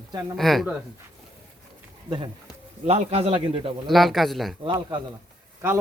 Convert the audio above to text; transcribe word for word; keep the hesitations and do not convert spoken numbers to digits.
চার নম্বর হ্যাঁ। গরুটা দেখেন, দেখেন লাল কাজলা কিন্তু এটা বলে। লাল কাজলা। লাল কাজলা, কালো।